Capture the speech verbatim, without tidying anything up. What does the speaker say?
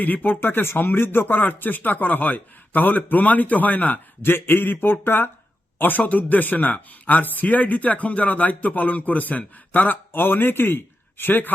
রিপোর্টটাকে সমৃদ্ধ করার চেষ্টা করা হয়, তাহলে প্রমাণিত হয় না যে এই রিপোর্টটা অসৎ উদ্দেশ্যে না। আর সিআইডিতে এখন যারা দায়িত্ব পালন করেছেন, তারা অনেকেই শেখ।